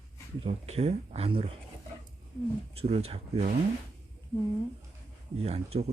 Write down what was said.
이렇게 안으로 줄을 잡고요. 이 안쪽으로.